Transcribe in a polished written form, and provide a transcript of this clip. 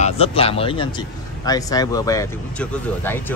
Rất là mới nha anh chị. Đây, xe vừa về thì cũng chưa có rửa giấy, chưa.